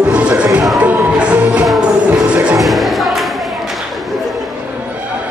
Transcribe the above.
Sexy. Sexy.